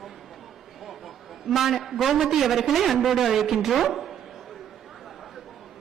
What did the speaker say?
கோமதி அவர்களை அன்போடு அழைக்கின்றோம்.